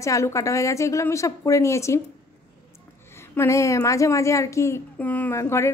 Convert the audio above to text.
আলু কাটা হয়ে গেছে, এগুলো আমি সব করে নিয়েছি। মানে মাঝে মাঝে আর কি ঘরের।